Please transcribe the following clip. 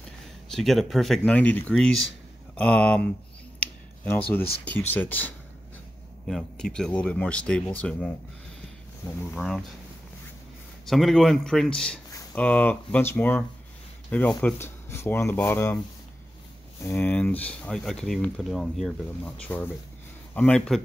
So you get a perfect 90 degrees. And also this keeps it, you know, keeps it a little bit more stable so it won't move around. So I'm gonna go ahead and print a bunch more. Maybe I'll put 4 on the bottom, and I could even put it on here, but I'm not sure. But I might put